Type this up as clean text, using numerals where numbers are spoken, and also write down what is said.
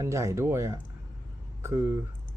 มันใหญ่ด้วยอ่ะ คือ